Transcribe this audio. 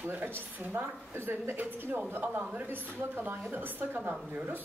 Açısından üzerinde etkili olduğu alanlara biz sulak alan ya da ıslak alan diyoruz.